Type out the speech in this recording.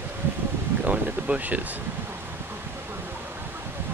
Go into the bushes.